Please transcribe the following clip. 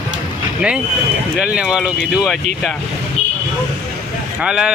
નહીં, જલને વાલો કી દુઆ ચીતા. હાલ હાલ.